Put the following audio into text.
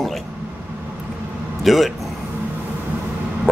Only. Do it.